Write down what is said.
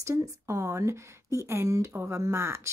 On the end of a match.